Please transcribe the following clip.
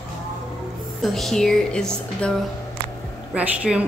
So here is the restroom.